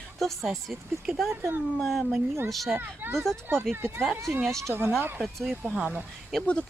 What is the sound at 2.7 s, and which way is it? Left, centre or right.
Speech, right.